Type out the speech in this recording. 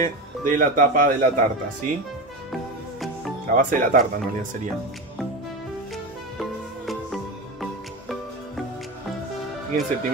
De la tapa de la tarta, ¿sí? La base de la tarta en realidad sería. Fíjense,